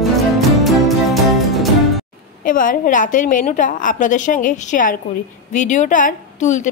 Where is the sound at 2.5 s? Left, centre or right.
Left.